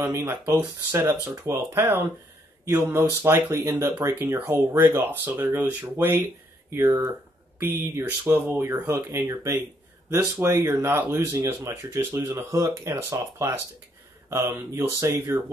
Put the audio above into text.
I mean? Like both setups are 12 pound, you'll most likely end up breaking your whole rig off. So there goes your weight, your bead, your swivel, your hook, and your bait. This way you're not losing as much. You're just losing a hook and a soft plastic. You'll save your